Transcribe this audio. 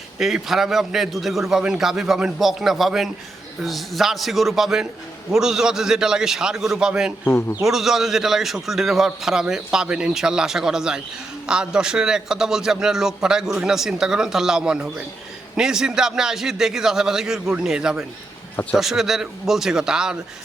এই ফার্মে আপনি দুধের গরু পাবেন, গাভী পাবেন, বকনা পাবেন, জার্সি গরু পাবেন, গরু জগতে যেটা লাগে ষাঁড় গরু পাবেন, গরু জগতে যেটা লাগে শকুল ডেয়ারি ফার্মে পাবেন ইনশাল্লাহ, আশা করা যায়। আর দর্শকের এক কথা বলছি, আপনারা লোক পাঠায় গরু কেনার চিন্তা করবেন, তাহলে লাভবান হবেন। নিয়ে চিন্তা আপনি আসি দেখি যাচাই বাছাই করে গরু নিয়ে যাবেন। দর্শকদের বলছি কথা। আর